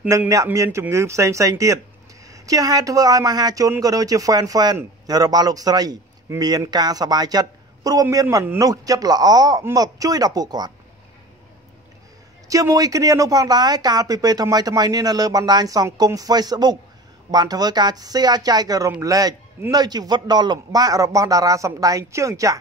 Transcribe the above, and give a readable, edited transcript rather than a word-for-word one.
និងអ្នកមានជំងឺផ្សេងៗទៀត ជាហេតុធ្វើឲ្យមហាជនក៏ដូចជា fan របស់លោកស្រីមានការសប្បាយចិត្ត ព្រោះមានមនុស្សចិត្តល្អមកជួយដល់ពួកគាត់។ ជាមួយគ្នានោះផងដែរ កាលពីពេលថ្មីថ្មីនេះ នៅលើបណ្ដាញសង្គម Facebook បានធ្វើការ share ចែករំលែកនៅជីវិតដ៏លំបាករបស់តារាសម្ដែងជើងចាស់។